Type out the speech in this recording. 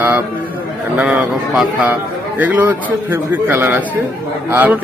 নানা রকম পাখা, এগুলো হচ্ছে ফেব্রিক কালার আছে। আর।